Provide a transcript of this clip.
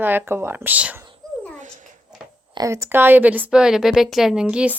Ayakkabı varmış. Minnacık. Evet, Gaye Belis böyle bebeklerinin giysisi.